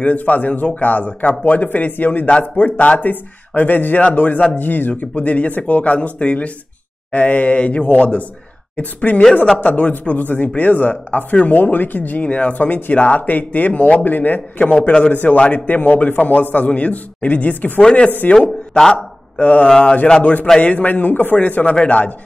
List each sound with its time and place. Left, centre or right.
0.0 s speech: left
4.6 s speech: left
14.9 s speech: centre
18.8 s a sound: centre
19.4 s speech: left